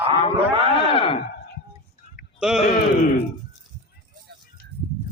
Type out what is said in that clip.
ตามลงมา ตึง